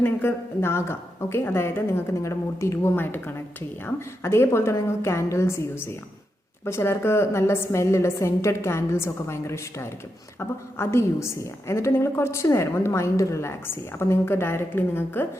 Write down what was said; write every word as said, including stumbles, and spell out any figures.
നിങ്ങൾക്ക് നാഗ, ഓക്കെ, അതായത് നിങ്ങൾക്ക് നിങ്ങളുടെ മൂർത്തി രൂപമായിട്ട് കണക്ട് ചെയ്യാം. അതേപോലെ തന്നെ നിങ്ങൾക്ക് കാൻഡിൽസ് യൂസ് ചെയ്യാം. അപ്പോൾ ചിലർക്ക് നല്ല സ്മെല്ലുള്ള സെൻറ്റഡ് കാൻഡിൽസ് ഒക്കെ ഭയങ്കര ഇഷ്ടമായിരിക്കും. അപ്പോൾ അത് യൂസ് ചെയ്യുക. എന്നിട്ട് നിങ്ങൾ കുറച്ച് നേരം ഒന്ന് മൈൻഡ് റിലാക്സ് ചെയ്യുക. അപ്പോൾ നിങ്ങൾക്ക് ഡയറക്റ്റ്ലി നിങ്ങൾക്ക്.